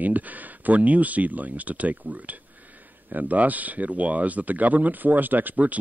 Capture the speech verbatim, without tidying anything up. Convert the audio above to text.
For new seedlings to take root. And thus it was that the government forest experts